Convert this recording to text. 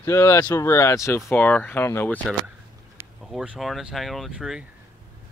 So that's where we're at so far. I don't know what's that, a horse harness hanging on the tree?